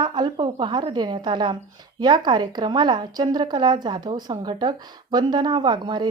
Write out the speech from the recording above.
अल्प उपहार देण्यात आला. या कार्यक्रमाला चंद्रकला जाधव संघटक, वंदना वाघमारे.